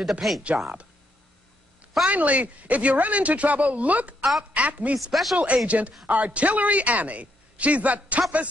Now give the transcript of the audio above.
A paint job. Finally, if you run into trouble, look up Acme Special Agent Artillery Annie. She's the toughest.